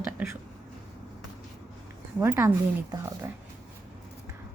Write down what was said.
টান দিয়ে নিতে হবে।